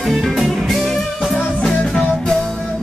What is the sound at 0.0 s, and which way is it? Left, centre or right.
Music, centre.